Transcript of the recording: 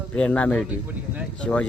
प्रेरणा मिळते. शिवाजी.